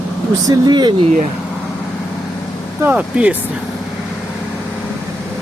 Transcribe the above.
Усиление. Да, песня.